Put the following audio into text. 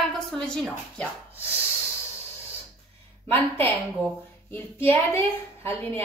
Salgo sulle ginocchia. Mantengo il piede allineato.